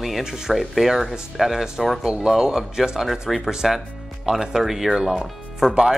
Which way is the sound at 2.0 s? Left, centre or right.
Right.